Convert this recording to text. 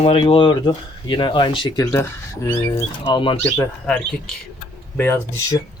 Numara yuva ördü. Yine aynı şekilde Alman tepe erkek, beyaz dişi.